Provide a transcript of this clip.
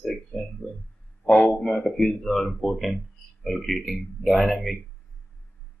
Section, how metafields are important while creating dynamic.